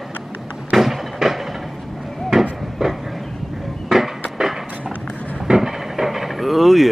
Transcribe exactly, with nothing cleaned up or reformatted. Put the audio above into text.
Oh yeah.